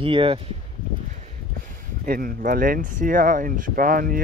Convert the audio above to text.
Hier in Valencia in Spanien.